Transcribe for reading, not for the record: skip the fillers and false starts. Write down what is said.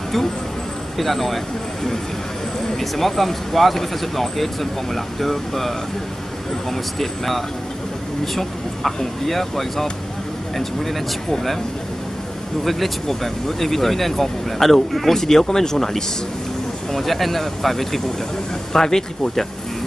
Tou, pena nanye ki nou fer. Me selman koumkwa zot pe fer zot lanket, zot pran mo laptop, zot pran mo statement. Mision ki pou akonplir, par exanp, enn dimoun ena enn ti problem, nou regle ti problem, nou evite vinn enn gran problem. Alor, ou konsider ou kouma enn zournalis? Kouma dir, enn private reporter. Private reporter.